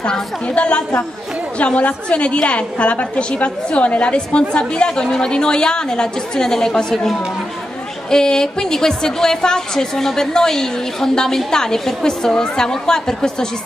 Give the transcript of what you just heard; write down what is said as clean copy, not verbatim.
E dall'altra, diciamo, l'azione diretta, la partecipazione, la responsabilità che ognuno di noi ha nella gestione delle cose comuni. E quindi queste due facce sono per noi fondamentali e per questo siamo qua e per questo ci